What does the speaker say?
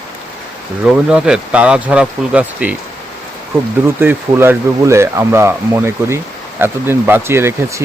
রবীন্দ্রনাথের তারাঝরা ফুল গাছটি খুব দ্রুতই ফুল আসবে বলে আমরা মনে করি। এতদিন বাঁচিয়ে রেখেছি।